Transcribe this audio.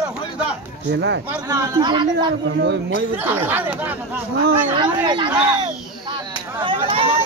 केला। मोई।